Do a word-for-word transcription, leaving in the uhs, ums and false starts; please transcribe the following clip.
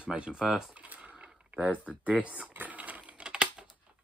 Information first. There's the disc.